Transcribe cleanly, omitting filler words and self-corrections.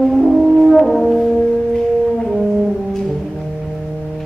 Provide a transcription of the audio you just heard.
(no speech)